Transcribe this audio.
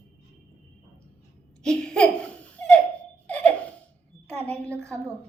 কাদাগুলো খাবো।